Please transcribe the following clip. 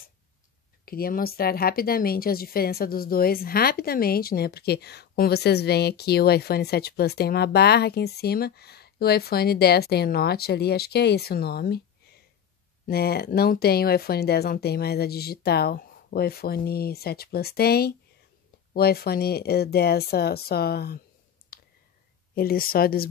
Queria mostrar rapidamente as diferenças dos dois, rapidamente, né? Porque, como vocês veem aqui, o iPhone 7 Plus tem uma barra aqui em cima e o iPhone 10 tem o notch ali, acho que é esse o nome, né? Não tem, o iPhone 10 não tem mais a digital, o iPhone 7 Plus tem, o iPhone 10 ele só.